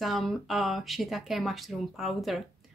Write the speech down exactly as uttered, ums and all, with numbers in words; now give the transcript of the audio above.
Some uh, shiitake mushroom powder.